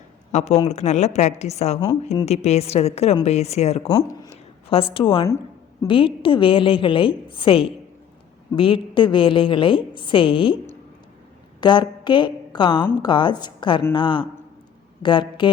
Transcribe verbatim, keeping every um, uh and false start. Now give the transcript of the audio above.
அப்போது உங்களுக்கு நல்ல ப்ராக்டிஸ் ஆகும், ஹிந்தி பேசுகிறதுக்கு ரொம்ப ஈஸியாக இருக்கும். ஃபஸ்ட்டு ஒன், வீட்டு வேலைகளை செய். வீட்டு வேலைகளை செய். घर के काम काज करना. घर के.